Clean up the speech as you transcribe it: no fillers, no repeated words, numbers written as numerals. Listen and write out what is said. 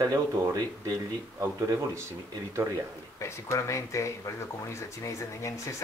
Gli autori degli autorevolissimi editoriali. Beh, sicuramente il Partito Comunista Cinese negli anni 60.